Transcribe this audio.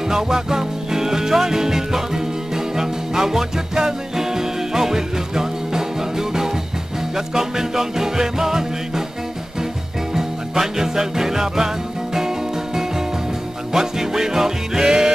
Now I come to join in the fun. I want you to tell me how it is done. Just come in down J'ouvert morning and find yourself in a band and watch the way how the